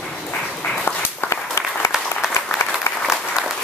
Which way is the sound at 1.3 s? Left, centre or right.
Left.